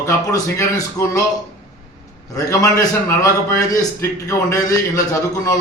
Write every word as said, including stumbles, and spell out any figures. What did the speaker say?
ఒకప్పుడు సింగరేణి స్కూల్లో రికమెండేషన్ నడవకపోయేది, స్ట్రిక్ట్గా ఉండేది. ఇలా చదువుకున్న.